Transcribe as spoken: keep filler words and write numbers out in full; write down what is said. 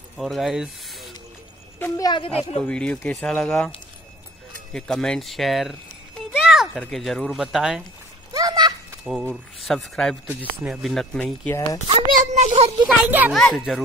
और गाइस तुम भी आगे देख लो। आपको वीडियो कैसा लगा ये कमेंट शेयर करके ज़रूर बताएं। और सब्सक्राइब तो जिसने अभी तक नहीं किया है अभी अपना घर दिखाएंगे। जरूर से जरूर।